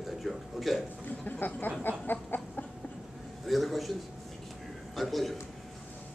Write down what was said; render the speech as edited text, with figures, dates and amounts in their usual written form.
That joke. Okay. Any other questions? My pleasure.